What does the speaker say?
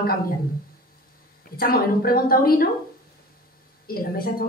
Cambiando. Estamos en un pregón taurino y en la mesa está.